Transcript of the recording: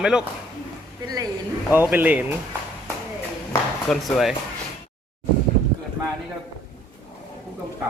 ไหมลูก เป็นเหลน โอ้เป็นเหลน คนสวย เกิดมานี่ก็ ผู้กำกับ